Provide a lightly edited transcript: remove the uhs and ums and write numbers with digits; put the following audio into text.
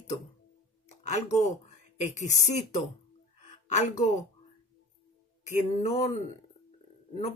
Algo exquisito, algo que no.